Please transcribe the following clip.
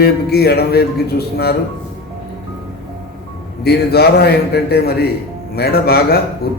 వైపుకి ఎడం వైపుకి చూస్తున్నారు. దీని ద్వారా ఏమిటంటే మరి మెడ బాగా.